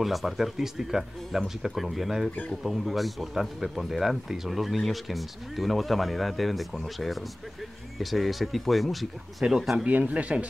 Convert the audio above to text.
La parte artística, la música colombiana ocupa un lugar importante, preponderante, y son los niños quienes de una u otra manera deben de conocer ese tipo de música. Pero también les